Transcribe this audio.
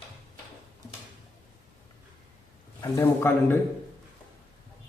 2.75 ഉണ്ട്.